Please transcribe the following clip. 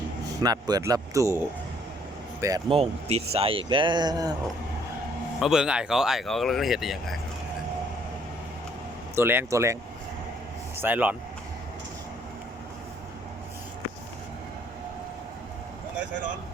นัดเปิดรับตู้ 8 โมงติดสายอีกแล้ว มาเบิ่งอ้ายเขา อ้ายเขากำลังเฮ็ดอิหยังอ้ายเขา ตัวแรง ตัวแรง สายหลอน อะไรสายหลอน